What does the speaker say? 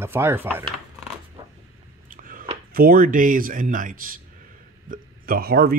The firefighter. 4 days and nights, the Harvey